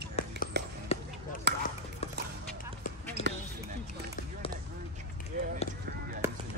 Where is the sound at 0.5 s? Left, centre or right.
Right.